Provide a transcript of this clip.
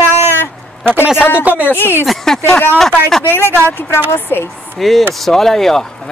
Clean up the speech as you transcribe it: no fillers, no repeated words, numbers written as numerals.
Pra começar do começo. Isso, pegar uma parte bem legal aqui pra vocês. Isso, olha aí, ó.